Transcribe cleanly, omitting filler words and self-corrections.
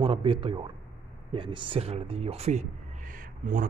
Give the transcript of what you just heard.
مربي الطيور، يعني السر الذي يخفيه مربي.